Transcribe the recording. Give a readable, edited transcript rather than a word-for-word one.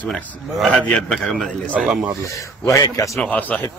Wanaagsan, aad iyo aad baan kaaga mahad celinaysaa. Allah mahadle. Wagaagkaasna waxaa saaxiibka.